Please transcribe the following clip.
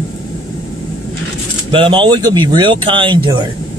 But I'm always going to be real kind to her.